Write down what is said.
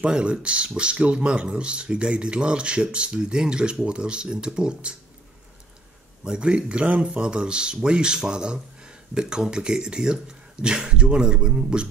Pilots were skilled mariners who guided large ships through dangerous waters into port. My great-grandfather's wife's father, a bit complicated here, John Irwin, was